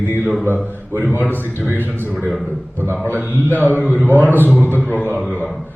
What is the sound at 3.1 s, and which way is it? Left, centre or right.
A man's voice, right.